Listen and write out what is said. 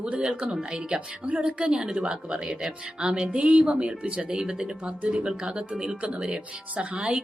ദൂത് കേൾക്കുന്നുണ്ടായിരിക്കാം. അവരോടൊക്കെ ഞാനൊരു വാക്ക് പറയട്ടെ. ആമേൻ. ദൈവം ഏൽപ്പിച്ച ദൈവത്തിന്റെ പദ്ധതികൾക്കകത്ത് നിൽക്കുന്നവരെ സഹായിക്കും.